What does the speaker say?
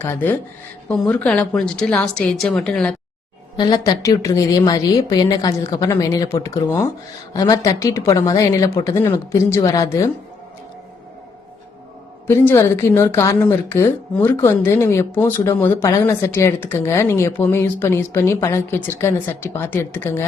இருக்காது. இப்போ முறுக்கு நல்லா புழிஞ்சிட்டு லாஸ்ட் எட்ஜை மட்டும் நல்லா நல்லா தட்டி விட்டுருங்க. இதே மாதிரி இப்போ எண்ணெய் காஞ்சதுக்கப்புறம் நம்ம எண்ணெயில் போட்டுக்கிருவோம். அது மாதிரி தட்டிட்டு போடும் போது தான் எண்ணெயில் போட்டது நமக்கு பிரிஞ்சு வராது. பிரிஞ்சு வர்றதுக்கு இன்னொரு காரணம் இருக்கு. முறுக்கு வந்து நம்ம எப்பவும் சுடும் போது பழகுன சட்டியாக எடுத்துக்கோங்க. நீங்கள் எப்பவுமே யூஸ் பண்ணி யூஸ் பண்ணி பழகி வச்சிருக்க அந்த சட்டி பார்த்து எடுத்துக்கோங்க.